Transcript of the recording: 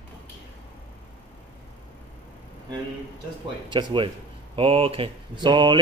And just wait. Just wait. Okay. So.